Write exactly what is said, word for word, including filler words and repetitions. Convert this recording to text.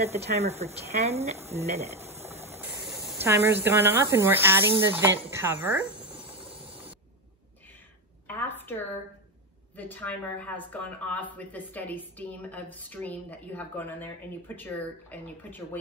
Set the timer for ten minutes. Timer's gone off and we're adding the vent cover. After the timer has gone off with the steady steam of stream that you have going on there, and you put your and you put your weight.